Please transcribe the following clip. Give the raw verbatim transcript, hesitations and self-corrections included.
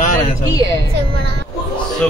लड़की है। सो।